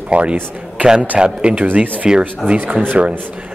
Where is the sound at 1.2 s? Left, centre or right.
Right.